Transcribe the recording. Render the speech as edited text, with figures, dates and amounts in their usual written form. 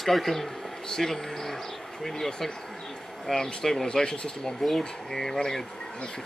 Skokan 720, I think, stabilisation system on board, and running a